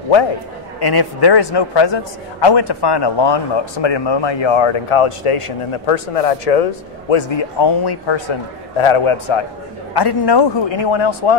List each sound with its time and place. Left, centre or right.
0.7 s speech: left
7.1 s a man's voice: left
9.9 s speech: left